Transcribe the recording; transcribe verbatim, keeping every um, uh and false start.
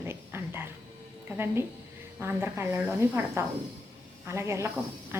అంటారు కదండి. అందరి కళ్ళల్లోనే పడతావు, అలాగే వెళ్ళకు.